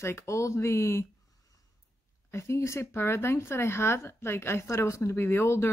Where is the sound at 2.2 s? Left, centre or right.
Left.